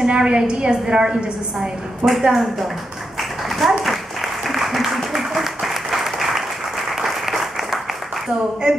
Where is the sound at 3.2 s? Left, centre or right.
Centre.